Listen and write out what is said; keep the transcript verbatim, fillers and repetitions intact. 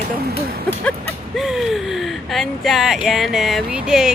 ದೊಂಬು. ಅಂಚ ಯಾನ್ ವಿಡಿಯೋ.